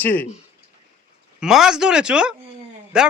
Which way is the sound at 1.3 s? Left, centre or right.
Centre.